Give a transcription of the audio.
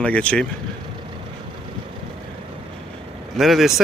Geçeyim. Neredeyse.